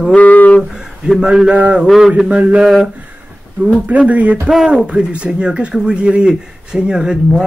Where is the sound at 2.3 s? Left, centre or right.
Right.